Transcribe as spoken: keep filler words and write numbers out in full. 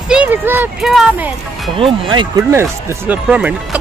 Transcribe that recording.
See, this is a pyramid. Oh my goodness, this is a pyramid.